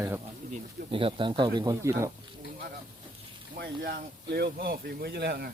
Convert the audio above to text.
ครับ นี่ครับทางเข้าเป็นคอนกรีตครับ ไม่ยางเร็วฝีมืออยู่แล้วนะ